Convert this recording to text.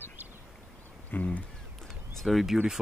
It's very beautiful.